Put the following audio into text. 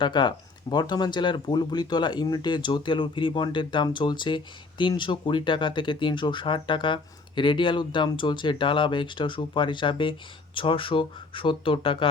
টাকা। বর্ধমান জেলার বুলবুলিতলা ইউনিটে জ্যোতি আলুর ফ্রি বন্ডের দাম চলছে 320 টাকা থেকে 360 টাকা। রেডি আলুর দাম চলছে ডালা বা এক্সট্রা সুপার হিসাবে 670 টাকা।